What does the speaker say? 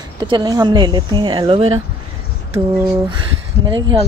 तो चलें हम ले लेते हैं एलोवेरा। तो मेरे ख्याल।